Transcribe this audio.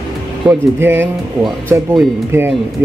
过几天我这部影片。